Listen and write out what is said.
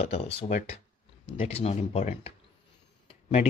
Also, but that is not important.